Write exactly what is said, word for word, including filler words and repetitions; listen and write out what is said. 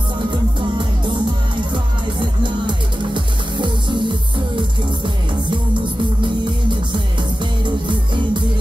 Unconfined, don't mind cries at night. Fortunate circumstance, you almost put me in a trance. Better do into.